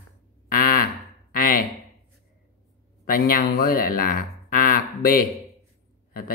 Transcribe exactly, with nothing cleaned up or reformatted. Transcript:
a e ta nhân với lại là a bê. Ta.